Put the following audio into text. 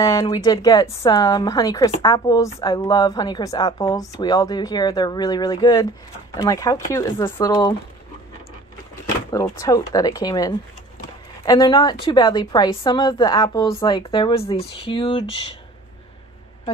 And we did get some Honeycrisp apples. I love Honeycrisp apples. We all do here. They're really, really good. And like, how cute is this little tote that it came in? And they're not too badly priced. Some of the apples, like there was these huge, are